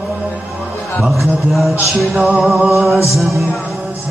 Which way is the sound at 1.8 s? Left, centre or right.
Centre.